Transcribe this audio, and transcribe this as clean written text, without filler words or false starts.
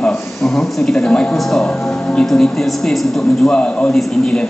House. So kita ada micro store, itu retail space untuk menjual all these indie.